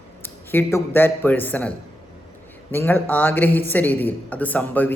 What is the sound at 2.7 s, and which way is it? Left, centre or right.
Speech, centre.